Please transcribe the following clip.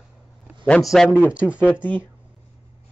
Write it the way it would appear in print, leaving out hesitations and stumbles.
170 of 250.